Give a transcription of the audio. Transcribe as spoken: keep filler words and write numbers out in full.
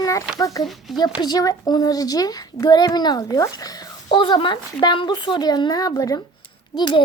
Bakın, yapıcı ve onarıcı görevini alıyor. O zaman ben bu soruya ne yaparım? Giderim.